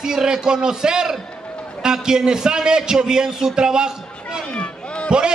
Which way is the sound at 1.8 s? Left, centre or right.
Centre.